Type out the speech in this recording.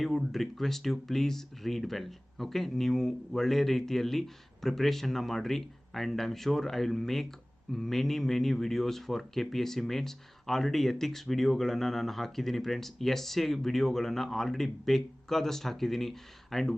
Would request you, please read well, okay? ನೀವು ಒಳ್ಳೆಯ ರೀತಿಯಲ್ಲಿ ಪ್ರಿಪ್ರೇಷನ್ನ ಮಾಡಿರಿ, and I am sure I will make many, many videos for KPSC Mains. Already ethics ವಿಡಿಯೋಗಳನ್ನು ನಾನು ಹಾಕಿದ್ದೀನಿ friends. Essay ವಿಡಿಯೋಗಳನ್ನು ಆಲ್ರೆಡಿ ಬೇಕಾದಷ್ಟು ಹಾಕಿದ್ದೀನಿ. ಆ್ಯಂಡ್.